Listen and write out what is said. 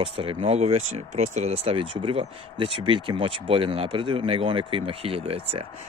Prostora i mnogo veće prostora da stavi đubriva, gde će biljke moći bolje da napreduju nego one koji ima 1000 EC-a.